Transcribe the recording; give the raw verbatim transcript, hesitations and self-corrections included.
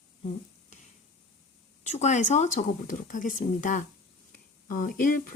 음, 추가해서 적어보도록 하겠습니다. 어, 일.